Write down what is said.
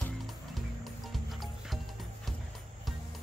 (no speech)